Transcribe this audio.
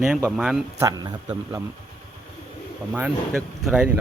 แนงประมาณสั้นนะครับลำ ประมาณจักเท่าไรนี่ล่ะ